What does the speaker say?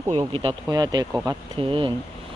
여기다 둬야 될 것 같은.